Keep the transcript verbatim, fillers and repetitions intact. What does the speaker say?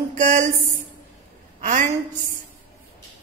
Uncles, aunts.